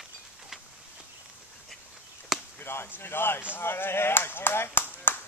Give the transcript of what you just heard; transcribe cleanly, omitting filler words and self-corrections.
Good eyes. Good eyes. All right. All right.